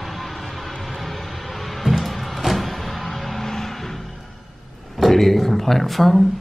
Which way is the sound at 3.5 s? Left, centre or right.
Centre.